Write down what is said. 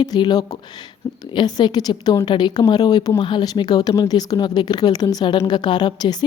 త్రిలోక్ ఎస్ఐకి చెప్తూ ఉంటాడు. ఇక మరోవైపు మహాలక్ష్మి గౌతమ్ని తీసుకుని ఒక దగ్గరికి వెళ్తుంది. సడన్గా కార్ ఆఫ్ చేసి.